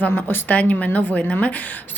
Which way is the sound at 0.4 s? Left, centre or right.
Left.